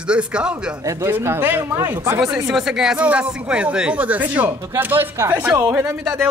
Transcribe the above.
Dois carros, viado? É dois carros. Eu não tenho mais. Se você ganhasse, me dá 50 aí. Vamos fazer assim? Fechou. Eu quero dois carros. Fechou, o Renan me dá 10, eu